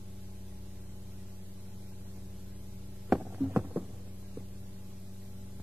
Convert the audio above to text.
(no speech)